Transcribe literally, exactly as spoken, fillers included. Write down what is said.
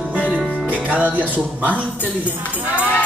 Mujeres que cada día son más inteligentes.